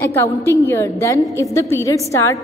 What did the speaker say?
Accounting year, then if the period start.